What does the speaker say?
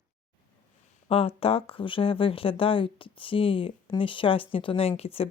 А так вже виглядають ці нещасні тоненькі цибулини.